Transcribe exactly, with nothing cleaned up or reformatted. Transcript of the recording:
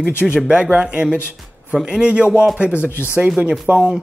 You can choose your background image from any of your wallpapers that you saved on your phone.